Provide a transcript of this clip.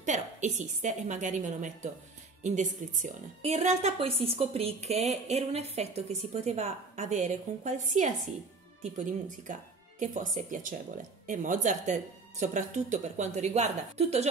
Però esiste e magari me lo metto in descrizione. In realtà poi si scoprì che era un effetto che si poteva avere con qualsiasi tipo di musica che fosse piacevole. E Mozart, soprattutto per quanto riguarda tutto ciò